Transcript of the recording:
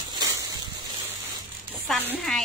Xanh 2.